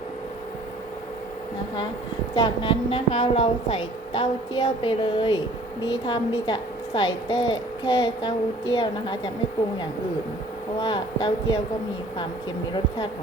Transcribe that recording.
นะคะ จากนั้นนะคะเราใส่เต้าเจี้ยวไปเลยบีทำบีจะใส่แต่แค่เต้าเจี้ยวนะคะ จะไม่ปรุงอย่างอื่น เพราะว่าเต้าเจี้ยวก็มีความเค็มมีรสชาติของ